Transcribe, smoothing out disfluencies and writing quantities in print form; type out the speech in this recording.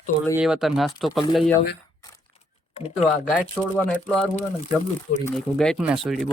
તો લઈ આવ્યા હતા, નાસ્તો કરી લઈએ હવે. મિત્રો, આ ગાંઠ છોડવાનો એટલો આરું ને જબલું તોડી નાખ્યું, ગાંઠ ના છોડી.